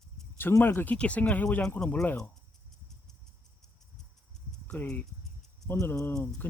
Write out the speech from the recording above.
정말 그 깊게 생각해보지 않고는 몰라요. 그래, 오늘은.